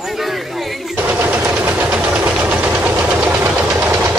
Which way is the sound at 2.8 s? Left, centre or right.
Right.